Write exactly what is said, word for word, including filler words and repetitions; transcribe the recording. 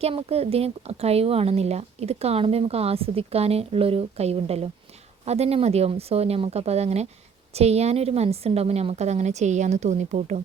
നമുക്ക് ഇതിന് കഴിവ് വേണമെന്നില്ല, ഇത് കാണുമ്പോൾ നമുക്ക് ആസ്വദിക്കാൻ ഉള്ളൊരു കഴിവുണ്ടല്ലോ, അതുതന്നെ മതിയാവും. സോ നമുക്കപ്പോൾ അതങ്ങനെ ചെയ്യാനൊരു മനസ്സുണ്ടാകുമ്പോൾ നമുക്കതങ്ങനെ ചെയ്യാമെന്ന് തോന്നിപ്പോകും കേട്ടോ.